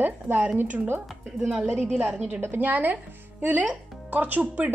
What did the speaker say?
ഇത് അരഞ്ഞിട്ടുണ്ടോ? ഇത് നല്ല രീതിയിൽ അരഞ്ഞിട്ടുണ്ട്. അപ്പം ഞാൻ ഇതിൽ കുറച്ച് ഉപ്പിട്ട്.